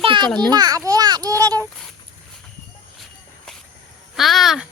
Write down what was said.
കളഞ്ഞു. ആ.